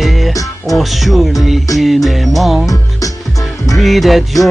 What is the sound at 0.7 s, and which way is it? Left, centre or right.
Speech, centre.